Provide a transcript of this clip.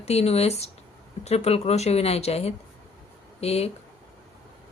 3 वेळेस triple crochet विणायचे आहेत. 1.